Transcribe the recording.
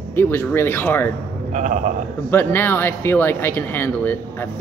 It was really hard. But now I feel like I can handle it.